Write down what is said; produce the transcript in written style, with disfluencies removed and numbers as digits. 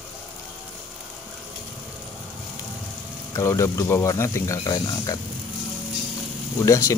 Kalau udah berubah warna tinggal kalian angkat. Udah sih.